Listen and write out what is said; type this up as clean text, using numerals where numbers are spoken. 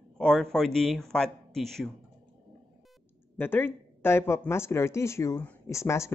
or for the fat tissue. The third type of muscular tissue is muscular.